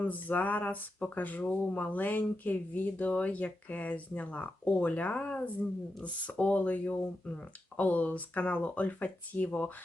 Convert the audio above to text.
Зараз покажу маленьке відео, яке зняла Оля з Олею з каналу Ольфатіво.